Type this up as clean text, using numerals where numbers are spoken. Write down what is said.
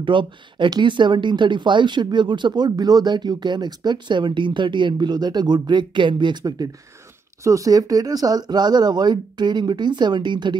Drop. At least 1735 should be a good support. Below that you can expect 1730, and below that a good break can be expected. So safe traders rather avoid trading between 1735.